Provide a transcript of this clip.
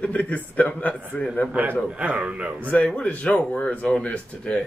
Nigga said I'm not seeing that much hope. I don't know, man. Zay, what is your words on this today?